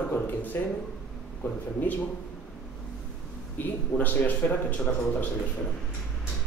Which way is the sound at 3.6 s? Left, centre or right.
Left.